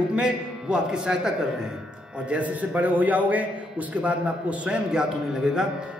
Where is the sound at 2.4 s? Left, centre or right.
Right; by 5.6 s centre.